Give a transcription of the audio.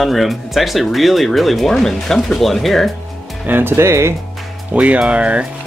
Sunroom. It's actually really, really warm and comfortable in here. And today we are